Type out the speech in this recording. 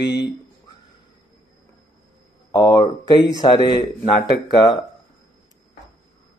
और कई सारे नाटक का।